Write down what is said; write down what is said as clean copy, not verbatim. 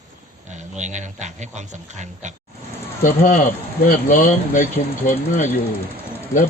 หน่วยงานต่างๆ ให้ความสำคัญกับ สภาพแวดล้อมในชุมชนน่าอยู่ และ